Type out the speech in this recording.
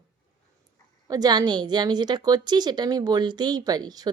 ও জানে যে আমি যেটা করছি সেটা আমি বলতেই পারি।